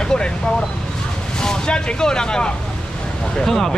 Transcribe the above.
过来200啦。哦，现在捡过人来。放后。